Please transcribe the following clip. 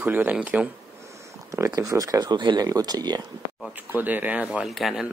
खुली पता नहीं क्यों, लेकिन फिर उसके बाद उसको खेलने के लिए कुछ चाहिए। टॉर्च को दे रहे हैं रॉयल कैनन।